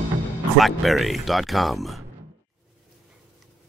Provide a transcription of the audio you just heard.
Crackberry.com.